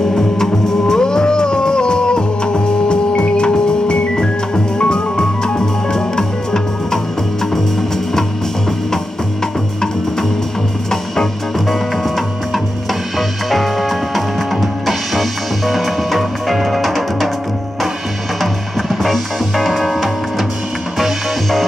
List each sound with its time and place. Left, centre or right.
0.1 s music: centre
13.5 s music: centre
18.4 s music: centre